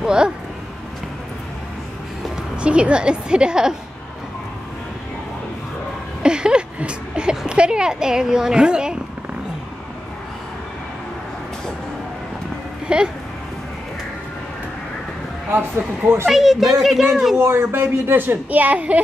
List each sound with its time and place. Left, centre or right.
0.0 s speech: centre
2.5 s a woman's voice: right
6.2 s speech: centre
12.8 s a sound: centre
16.3 s speech: centre
17.4 s speech: right
18.5 s a woman's voice: right